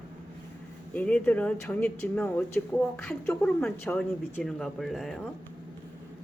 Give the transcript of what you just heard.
얘네들은 전입 지면 어찌 꼭 한쪽으로만 전입이 지는가 몰라요.